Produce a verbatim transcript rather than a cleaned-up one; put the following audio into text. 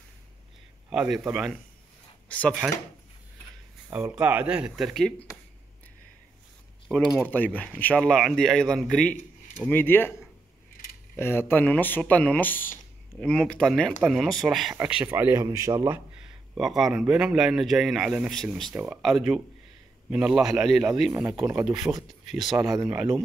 هذه طبعا الصفحة أو القاعدة للتركيب، والأمور طيبة إن شاء الله. عندي أيضا جري وميديا، طن ونص وطن ونص، مو بطنين، طن ونص، وراح أكشف عليهم إن شاء الله وأقارن بينهم لأن جايين على نفس المستوى. أرجو من الله العلي العظيم أن أكون قد وفقت في إيصال هذه المعلومة.